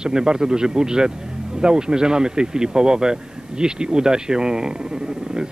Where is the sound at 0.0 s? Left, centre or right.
Right.